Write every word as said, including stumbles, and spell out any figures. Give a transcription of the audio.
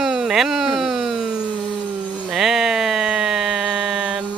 N N.